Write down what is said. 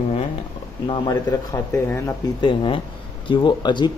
हैं, ना हमारी तरह खाते हैं ना पीते हैं, कि वो अजीब।